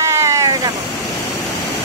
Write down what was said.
Daredevil.